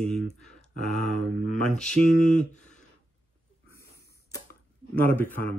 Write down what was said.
Mancini, not a big fan of